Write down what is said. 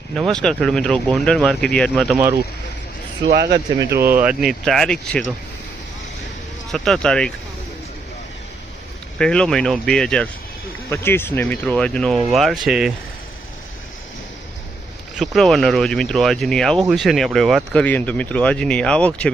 નમસ્કાર ખેડૂત મિત્રો, ગોંડલ માર્કેટ યાર્ડમાં તમારું સ્વાગત છે. મિત્રો, આજની તારીખ છે 17 તારીખ, પહેલો મહિનો 2025ને મિત્રો, આજનો વાર છે શુક્રવારના રોજ. મિત્રો, આજની આવક વિશેની આપણે વાત કરીએ તો મિત્રો, આજની આવક છે.